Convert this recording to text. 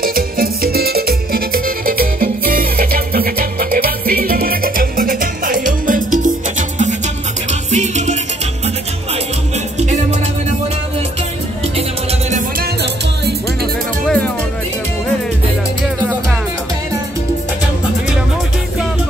Enamorado, enamorado estoy, enamorado, enamorado voy. Bueno, se nos fueron nuestras mujeres de la tierra plana. Y la música.